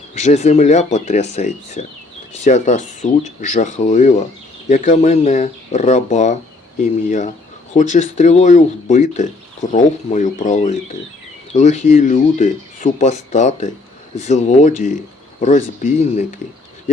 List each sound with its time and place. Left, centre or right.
0.1 s speech: left
7.7 s speech: left